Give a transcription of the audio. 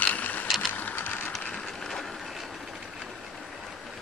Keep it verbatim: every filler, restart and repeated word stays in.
(no speech)